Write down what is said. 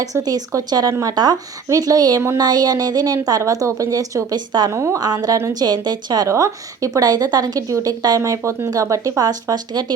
తీసుకొచ్చారనమాట. వీటిలో ఏమున్నాయి అనేది నేను తర్వాత ఓపెన్ చేసి చూపిస్తాను, ఆంధ్ర నుంచి ఏం తెచ్చారో. ఇప్పుడైతే తనకి డ్యూటీకి టైం అయిపోతుంది కాబట్టి ఫాస్ట్ ఫాస్ట్గా.